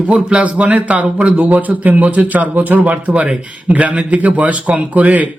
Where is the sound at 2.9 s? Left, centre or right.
Right.